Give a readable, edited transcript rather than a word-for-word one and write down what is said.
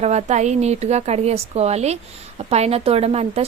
తర్వాత అవి నీట్గా కడిగేసుకోవాలి. పైన తోడమంతా.